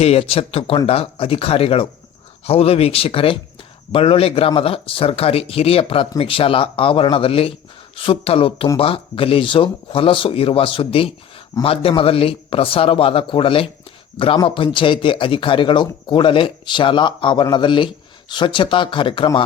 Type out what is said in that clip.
ಎಚ್ಚೆತ್ತುಕೊಂಡ ಅಧಿಕಾರಿಗಳು. ಹೌದು ವೀಕ್ಷಕರೇ, ಬಳ್ಳೊಳ್ಳಿ ಗ್ರಾಮದ ಸರ್ಕಾರಿ ಹಿರಿಯ ಪ್ರಾಥಮಿಕ ಶಾಲಾ ಆವರಣದಲ್ಲಿ ಸುತ್ತಲೂ ತುಂಬ ಗಲೀಜು, ಹೊಲಸು ಇರುವ ಸುದ್ದಿ ಮಾಧ್ಯಮದಲ್ಲಿ ಪ್ರಸಾರವಾದ ಕೂಡಲೇ ಗ್ರಾಮ ಪಂಚಾಯಿತಿ ಅಧಿಕಾರಿಗಳು ಕೂಡಲೇ ಶಾಲಾ ಆವರಣದಲ್ಲಿ ಸ್ವಚ್ಛತಾ ಕಾರ್ಯಕ್ರಮ.